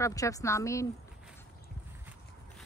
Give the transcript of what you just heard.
Crab traps namin.